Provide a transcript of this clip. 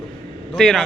13۔